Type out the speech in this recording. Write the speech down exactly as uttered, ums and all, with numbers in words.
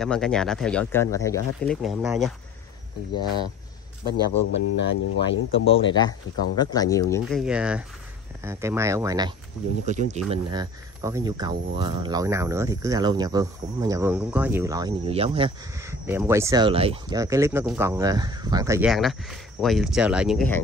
Cảm ơn cả nhà đã theo dõi kênh và theo dõi hết cái clip ngày hôm nay nha. Thì uh, bên nhà vườn mình uh, ngoài những combo này ra thì còn rất là nhiều những cái uh, cây mai ở ngoài này. Ví dụ như cô chú anh chị mình uh, có cái nhu cầu uh, loại nào nữa thì cứ alo nhà vườn, cũng nhà vườn cũng có nhiều loại nhiều giống ha. Để em quay sơ lại cho cái clip nó cũng còn uh, khoảng thời gian đó, quay sơ lại những cái hàng.